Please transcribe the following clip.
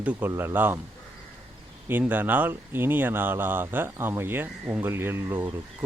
கொள்ளலாம். இந்த நாள் இனிய நாளாக அமைய உங்கள் எல்லோருக்கும்.